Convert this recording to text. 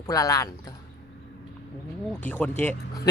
ผู้ละล้านตัว โอ้ กี่คนเจ๊?